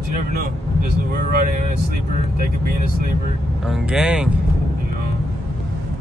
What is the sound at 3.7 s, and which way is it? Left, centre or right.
Speech, centre.